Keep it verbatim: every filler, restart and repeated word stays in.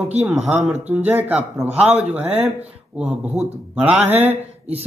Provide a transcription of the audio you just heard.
क्योंकि महामृत्युंजय का प्रभाव जो है वह बहुत बड़ा है। इस।